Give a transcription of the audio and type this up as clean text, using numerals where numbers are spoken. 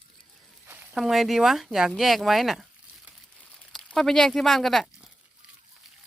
ทำไงดีวะ อยากแยกไว้น่ะ ค่อยไปแยกที่บ้านก็ได้